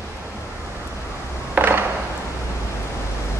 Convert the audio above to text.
(no speech)